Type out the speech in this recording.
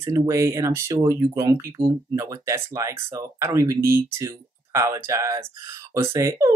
In the way, and I'm sure you grown people know what that's like, so I don't even need to apologize or say, oh,